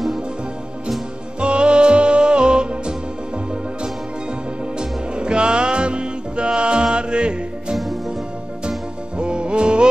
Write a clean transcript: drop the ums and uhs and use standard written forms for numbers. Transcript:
Oh, cantare. Oh.